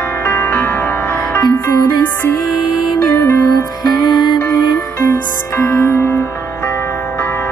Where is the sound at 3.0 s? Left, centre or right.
Left.